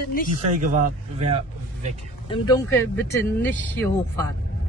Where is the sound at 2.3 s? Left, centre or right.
Centre.